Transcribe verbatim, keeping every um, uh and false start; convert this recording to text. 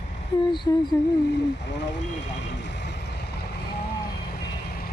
ভালো না বলে।